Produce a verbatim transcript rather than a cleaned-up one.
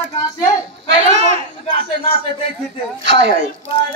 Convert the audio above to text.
ଗାଁଟେ ଗାଁଟେ ନାଟେ ଦେଇଥିତେ। ହାୟ ହାୟ।